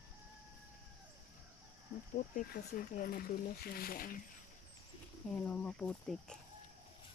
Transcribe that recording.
Maputik kasi kaya madulas yung daan. Ayan o, maputik.